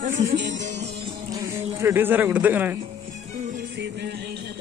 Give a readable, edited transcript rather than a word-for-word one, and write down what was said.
ᱯᱨᱚᱰᱭᱩᱥᱟᱨ ᱮ ᱜᱩᱲᱫᱟᱹᱜ ᱠᱟᱱᱟᱭ᱾